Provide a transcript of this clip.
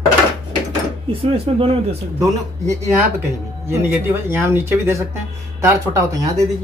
इसमें दोनों में दे सकते हैं। दोनों, ये यहाँ पे कहीं भी, ये निगेटिव है, यहाँ नीचे भी दे सकते हैं। तार छोटा हो तो यहाँ दे दीजिए।